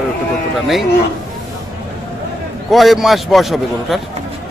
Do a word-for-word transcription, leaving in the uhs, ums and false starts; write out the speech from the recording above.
একটু তথ্যটা নেই। কয় মাস বয়স হবে গরুটার?